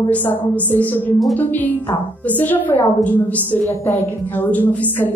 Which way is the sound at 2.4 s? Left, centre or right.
Left.